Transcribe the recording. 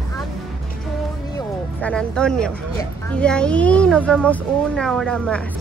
Antonio. San Antonio. Yeah. Y de ahí nos vamos una hora más.